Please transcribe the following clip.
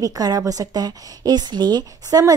भी खराब हो सकता है। इसलिए समझ।